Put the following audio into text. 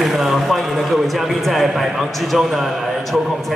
呢，欢迎呢各位嘉宾在百忙之中呢来抽空参。